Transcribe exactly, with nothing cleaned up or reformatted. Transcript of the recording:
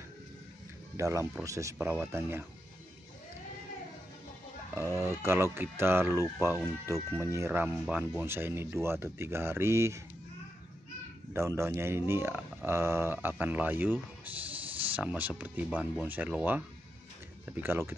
dalam proses perawatannya. E, kalau kita lupa untuk menyiram bahan bonsai ini dua atau tiga hari, daun-daunnya ini e, akan layu sama seperti bahan bonsai loa. Tapi kalau kita